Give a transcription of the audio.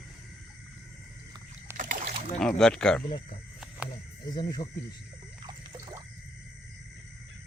Black carp. Black carp, এই জন্যই শক্তি বেশি।